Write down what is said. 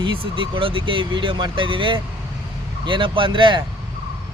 ಈ ಸುದ್ದಿ ಕೊಡೋದಕ್ಕೆ ಈ ವಿಡಿಯೋ ಮಾಡ್ತಾಯಿದ್ದೀವಿ. ಏನಪ್ಪ ಅಂದರೆ,